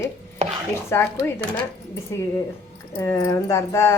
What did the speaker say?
ಇಷ್ಟು ಸಾಕು. ಇದನ್ನು ಬಿಸಿ ಒಂದು ಅರ್ಧ.